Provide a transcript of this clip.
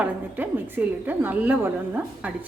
കളഞ്ഞിട്ട് മിക്സിയിലിട്ട് നല്ലപോലെ ഒന്ന് അടിച്ച്.